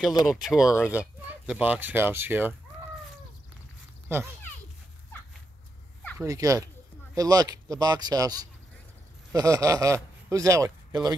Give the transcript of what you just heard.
A little tour of the box house here. Huh. Pretty good. Hey, look, the box house. Who's that one? Here, let me